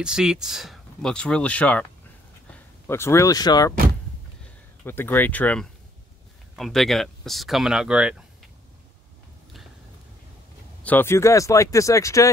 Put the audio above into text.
Seats, looks really sharp. Looks really sharp with the gray trim. I'm digging it. This is coming out great. So if you guys like this XJ,